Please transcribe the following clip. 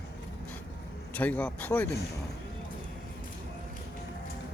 자기가 풀어야 됩니다.